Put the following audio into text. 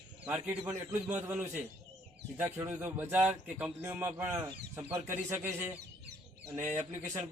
Marketing પણ એટલું જ મહત્ત્વનું છે. સીધા ખેડૂતો બજાર કે કંપનીઓમાં પણ સંપર્ક કરી શકે છે અને એપ્લિકેશન.